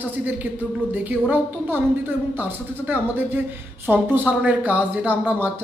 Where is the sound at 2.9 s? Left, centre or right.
Right.